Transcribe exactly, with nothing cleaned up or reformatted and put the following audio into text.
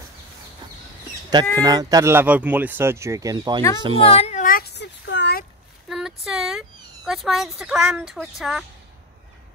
Dad can have, Dad will have open wallet surgery again, buying you some more. Number one, like, subscribe. Number two, go to my Instagram and Twitter.